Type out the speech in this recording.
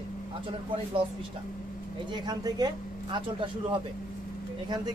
আঁচলের পরে ব্লাউজ পিসটা, এই যে এখান থেকে আঁচলটা শুরু হবে, এখান থেকে।